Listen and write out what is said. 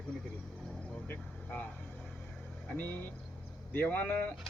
कोणीतरी. हा, आणि देवानं.